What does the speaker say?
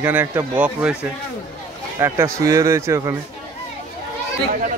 এখানে একটা বক রয়েছে, একটা শুয়ে রয়েছে ওখানে।